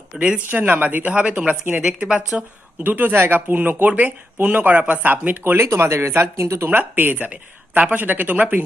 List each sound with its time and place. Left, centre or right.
0.1 s a woman's voice: right
0.5 s speech: right
1.8 s a woman's voice: centre
2.8 s speech: right
5.4 s speech: right
5.7 s speech: right
6.3 s speech: right
6.7 s speech: right